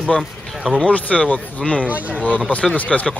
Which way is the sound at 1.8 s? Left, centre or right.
Right.